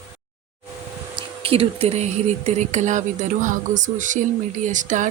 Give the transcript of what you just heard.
ಕಿರುತೆರೆ, ಹಿರಿತೆರೆ ಕಲಾವಿದರು ಹಾಗೂ social media star.